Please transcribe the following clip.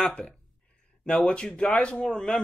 Happen. Now, what you guys will remember.